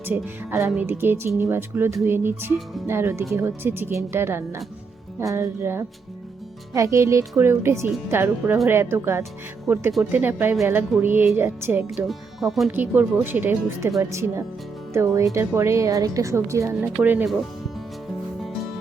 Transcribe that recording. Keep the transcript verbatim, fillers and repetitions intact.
আর আমি এদিকে চিংড়ি মাছগুলো ধুয়ে নিচ্ছি, আর ওদিকে হচ্ছে চিকেনটা রান্না। আর একেই লেট করে উঠেছি, তার উপর আবার এত কাজ করতে করতে না প্রায় বেলা গড়িয়েই যাচ্ছে একদম। কখন কি করব সেটাই বুঝতে পারছি না। তো এটার পরে আরেকটা সবজি রান্না করে নেব।